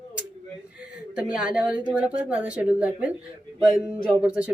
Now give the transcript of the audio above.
तर मी आल्यावर तुम्हाला परत माझा शेड्यूल दाखवेल, पण जॉबवरचा.